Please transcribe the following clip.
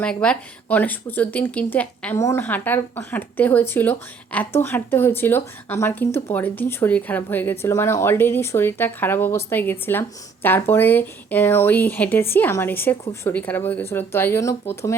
একবার গণেশ পুজোর দিন কিন্তু এমন হাঁটতে হয়েছিল, এত হাঁটতে হয়েছিল, আমার কিন্তু পরের দিন শরীর খারাপ হয়ে গেছিলো। মানে অলরেডি শরীরটা খারাপ অবস্থায় গেছিলাম, তারপরে ওই হেঁটেছি, আমার এসে খুব শরীর খারাপ হয়ে গেছিলো। তাই জন্য প্রথমে।